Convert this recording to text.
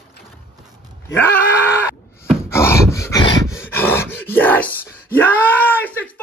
Yeah! Yes! Yes! It's